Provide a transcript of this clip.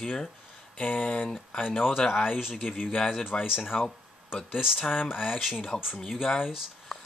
Here, and I know that I usually give you guys advice and help, but this time I actually need help from you guys.